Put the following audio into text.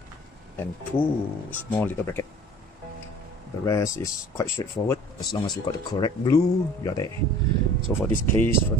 and two small little bracket. The rest is quite straightforward. As long as you got the correct glue, you're there. So for this case, for